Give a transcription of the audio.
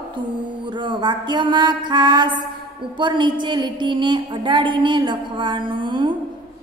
તુર. વાક્યમાં ખાસ ઉપર નીચે લીટીને અડાડીને લખવાનું.